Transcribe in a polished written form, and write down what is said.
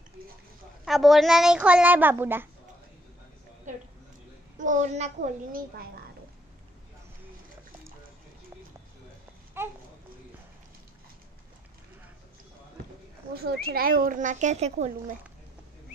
अब ओढ़ना नहीं खोलना है बाबूडा, वो ओढ़ना खोल ही नहीं पाएगा। वो सोच रहा है ओढ़ना कैसे खोलूं मैं।